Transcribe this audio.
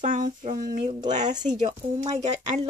Fan from Milk Glass. Y yo, oh my god, I